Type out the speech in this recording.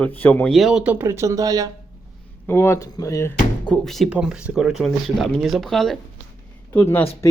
Все моє ото причандаля. От, всі памперси, коротше, вони сюди мені запхали. Тут у нас.